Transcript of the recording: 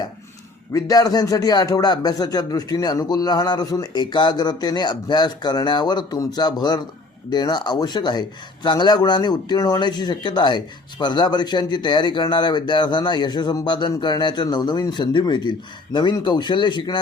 विद्यार्थ्यांसाठी हा आठवडा अभ्यासाच्या दृष्टीने अनुकूल राहणार असून एकाग्रतेने अभ्यास करण्यावर तुमचा भर देणं आवश्यक आहे. चांगल्या गुणांनी उत्तीर्ण होण्याची शक्यता आहे. स्पर्धा परीक्षांची तयारी करणाऱ्या विद्यार्थ्यांना यशसंपादन करण्याच्या नवनवीन संधी मिळतील. नवीन कौशल्य शिकण्या.